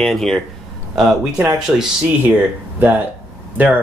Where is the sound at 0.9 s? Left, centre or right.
Centre.